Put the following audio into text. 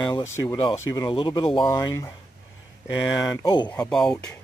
And let's see what else. Even a little bit of lime. And, oh, about